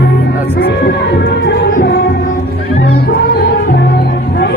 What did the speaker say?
अच्छा।